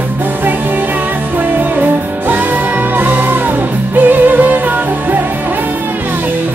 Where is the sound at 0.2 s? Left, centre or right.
Right.